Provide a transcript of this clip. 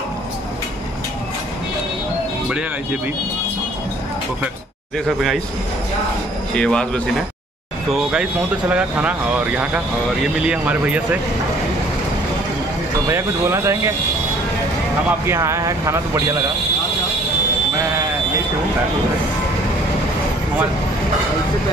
बढ़िया गाइस, ये भी परफेक्ट। देख सकते हैं गाइस ये वॉश बेसिन है। तो गाइस बहुत अच्छा लगा खाना और यहाँ का, और ये मिली है हमारे भैया से। तो भैया कुछ बोलना चाहेंगे? हम आपके यहाँ आए हैं, खाना तो बढ़िया लगा। मैं यही से हूँ, रायपुर से। हमारे।